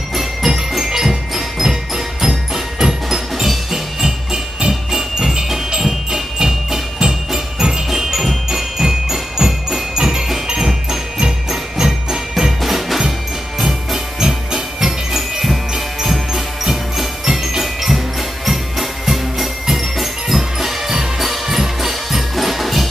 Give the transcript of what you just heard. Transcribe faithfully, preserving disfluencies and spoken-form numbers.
(no speech)